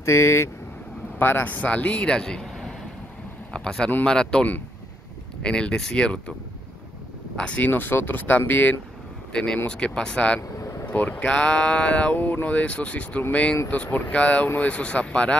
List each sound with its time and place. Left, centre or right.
0.0 s speech: left
1.2 s speech: left
7.3 s speech: centre
9.3 s speech: centre